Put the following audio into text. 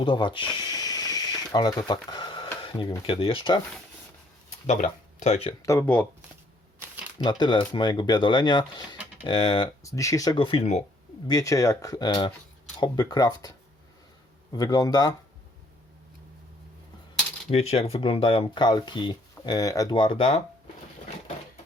Budować, ale to tak nie wiem kiedy jeszcze. Dobra, słuchajcie, to by było na tyle z mojego biadolenia. Z dzisiejszego filmu wiecie, jak Hobbycraft wygląda. Wiecie, jak wyglądają kalki Edwarda.